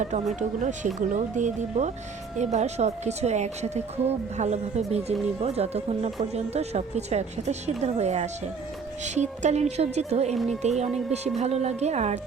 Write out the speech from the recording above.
টমেটোগুলো সেগুলোও দিয়ে দিব। এবার সব কিছু একসাথে খুব ভালোভাবে ভেজে নিব যতক্ষণ না পর্যন্ত সব কিছু একসাথে সিদ্ধ হয়ে আসে। শীতকালীন সবজি তো এমনিতেই অনেক বেশি ভালো লাগে, আর